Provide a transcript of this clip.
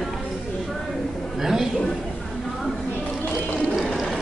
Really?